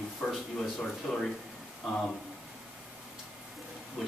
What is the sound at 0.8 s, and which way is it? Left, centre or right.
Speech, centre.